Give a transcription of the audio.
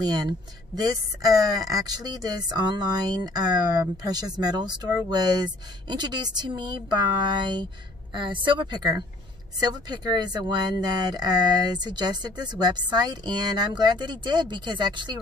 This actually, this online precious metal store was introduced to me by Silverpicker. Silverpicker is the one that suggested this website, and I'm glad that he did, because actually